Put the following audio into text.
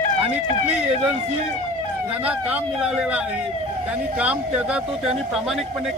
आणि कुठली एजन्सी ज्यांना काम मिळालेलं आहे, त्यांनी काम त्याचा तो त्यांनी प्रामाणिकपणे.